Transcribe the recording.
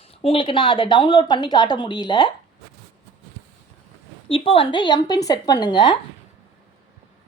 உங்களுக்கு நான் அதை டவுன்லோட் பண்ணி காட்ட முடியல. இப்போ வந்து எம்பின் செட் பண்ணுங்கள்.